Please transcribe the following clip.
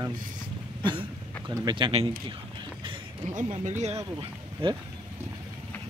Kwa nimechanganyikiwa. Ama amelia hapo. Eh?